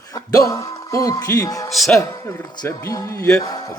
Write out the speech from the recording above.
Dopóki serce bije.